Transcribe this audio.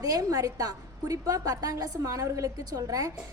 அதே மாதிரி தான் குறிப்பாக 10ஆம் கிளாஸ் மாணவர்களுக்கு சொல்கிறேன்.